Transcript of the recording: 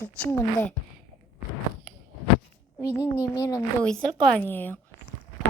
제 친구인데 위니님 이름도 있을 거 아니에요.